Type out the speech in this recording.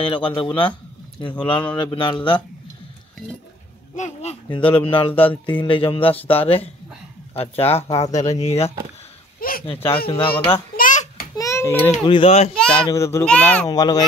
ᱧᱮᱞᱚᱜ ᱠᱟᱱ ᱛᱟᱵᱚᱱᱟ, ᱦᱚᱞᱟᱱᱚᱜ ᱞᱮ ᱵᱮᱱᱟᱣ ᱞᱮᱫᱟ, ᱧᱤᱫᱟᱹ ᱞᱮ ᱵᱮᱱᱟᱣ ᱞᱮᱫᱟ, ᱛᱮᱦᱮᱧ ᱞᱮ ᱡᱚᱢ ᱮᱫᱟ ᱥᱮᱛᱟᱜ ᱨᱮ᱾ ᱟᱨ ᱪᱟ ᱥᱟᱶᱛᱮ ᱞᱮ ᱧᱩᱭᱮᱫᱟ᱾ ᱪᱟ ᱪᱚᱸᱫᱟ ᱠᱟᱫᱟ᱾ ᱤᱧ ᱨᱮᱱ ᱠᱩᱲᱤ ᱫᱚ ᱪᱟ ᱧᱩ ᱠᱟᱛᱮ ᱫᱩᱲᱩᱵ ᱠᱟᱱᱟ, ᱢᱳᱵᱟᱭᱤᱞ᱾